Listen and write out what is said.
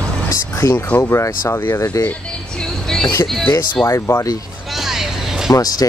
This clean Cobra I saw the other day. Look at this wide body Mustang.